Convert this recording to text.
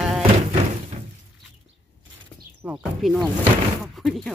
เว้ากับพี่น้องบ่ได้ เว้าผู้เดีย